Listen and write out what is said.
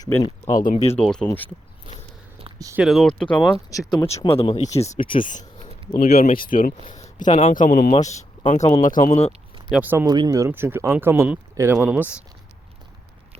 Benim aldığım bir doğurtulmuştu. İki kere doğurttuk ama çıktı mı çıkmadı mı? İkiz, üçüz. Bunu görmek istiyorum. Bir tane Uncommon'um var. Uncommon'la common'ı yapsam mı bilmiyorum. Çünkü Uncommon elemanımız.